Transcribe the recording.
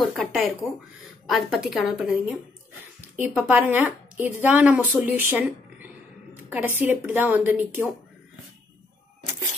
ஒரு கட்டாக இருக்கும், அதை பற்றி கவலை பண்ணாதீங்க. இப்போ பாருங்கள், இதுதான் நம்ம சொல்யூஷன். கடைசியில் இப்படி தான் வந்து நிற்கும்.